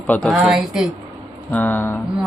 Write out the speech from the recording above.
20 ವರ್ಷ. ಐತಿ.